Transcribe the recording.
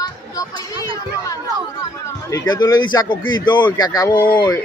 ¿Y qué tú le dices a Coquito hoy que acabó hoy?